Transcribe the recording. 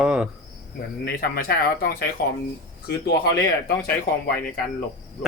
เหมือนในธรรมชาติเขาต้องใช้ความคือตัวเขาเล็กอะต้องใช้ความไวในการหลบ